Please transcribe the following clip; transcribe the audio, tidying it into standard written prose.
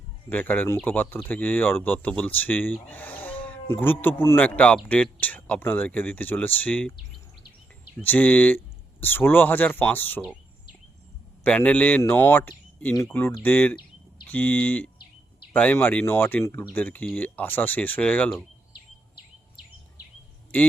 বেকারের মুখপাত্র থেকে অরূপ দত্ত বলছি। গুরুত্বপূর্ণ একটা আপডেট আপনাদেরকে দিতে চলেছি যে 16,500 প্যানেলে নট ইনক্লুডদের কি, প্রাইমারি not ইনক্লুডদের কি আশা শেষ হয়ে গেল? এই।